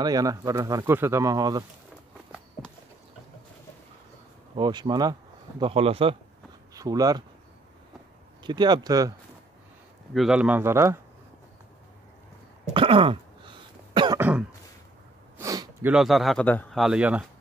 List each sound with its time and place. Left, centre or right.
0.0 s speech: centre
4.6 s speech: centre
6.7 s speech: centre
8.5 s speech: centre
10.1 s speech: centre
12.7 s cough: right
15.3 s a sound: centre
15.9 s a man's voice: centre